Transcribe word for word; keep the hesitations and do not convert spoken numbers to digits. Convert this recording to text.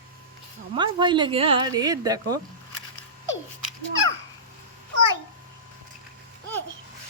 আমার ভয় লাগে। আর এ দেখো। ওই।